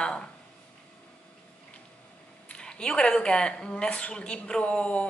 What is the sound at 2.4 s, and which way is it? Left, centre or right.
Speech, left.